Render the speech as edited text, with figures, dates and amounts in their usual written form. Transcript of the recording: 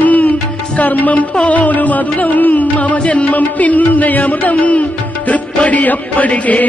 കർമ്മം പോലും അതുലം മമ ജന്മം പിന്നെ അമൃതം. തൃപ്പടി അപ്പടി.